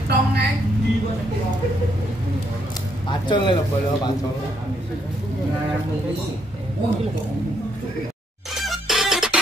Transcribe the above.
Pacul lho bolo pacul.